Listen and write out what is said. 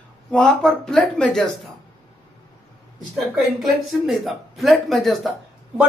वहां पर flat measures था, इस टाइप का इंक्लाइन सीम नहीं था, फ्लैट मेजर्स था। बट